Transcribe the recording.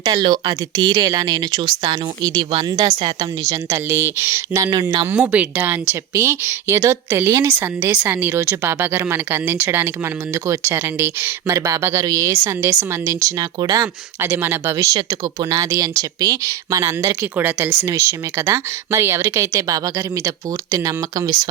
గంటల్లో అది తీరేలా నేను చూస్తాను. ఇది 100% నిజం తల్లి, నన్ను నమ్ము బిడ్డ అని చెప్పి ఏదో తెలియని సందేశాన్ని ఈరోజు బాబాగారు మనకు అందించడానికి మన ముందుకు వచ్చారండి. మరి బాబాగారు ఏ సందేశం అందించినా కూడా అది మన భవిష్యత్తుకు పునాది అని చెప్పి మనందరికీ కూడా తెలిసిన విషయమే కదా. మరి ఎవరికైతే బాబాగారి మీద పూర్తి నమ్మకం, విశ్వాసం